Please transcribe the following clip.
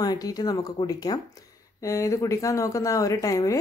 മാറ്റിയിട്ട് നമുക്ക് കുടിക്കാം. ഇത് കുടിക്കാൻ നോക്കുന്ന ആ ഒരു ടൈമിൽ